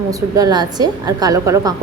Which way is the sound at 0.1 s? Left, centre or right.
Centre.